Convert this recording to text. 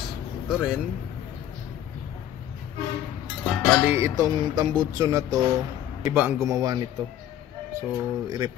Ito rin. Bali, itong tambutso na to, iba ang gumawa nito. So, i-repair.